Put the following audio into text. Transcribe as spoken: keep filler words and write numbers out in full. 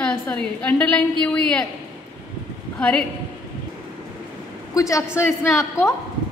Sorry underline की हुई है हरे कुछ अक्षर इसमें आपको।